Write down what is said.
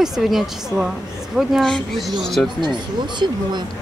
Сегодня число? Сегодня Седьмое. Число седьмое.